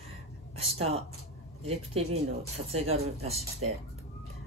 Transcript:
明日ディレク TV の撮影があるらしくて。